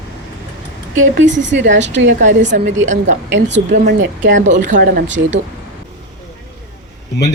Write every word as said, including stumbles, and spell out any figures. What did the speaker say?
K P C C രാഷ്ട്രീയ കാര്യ സമിതി അംഗം എൻ സുബ്രഹ്മണ്യൻ ക്യാമ്പ് ഉദ്ഘാടനം ചെയ്തു. ഉമ്മൻ.